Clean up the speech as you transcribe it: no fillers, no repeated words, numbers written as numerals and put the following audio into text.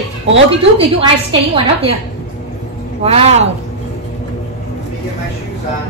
Ủa, cái chú kia chú ice skate ngoài đó kìa. Wow. Let me get my shoes on.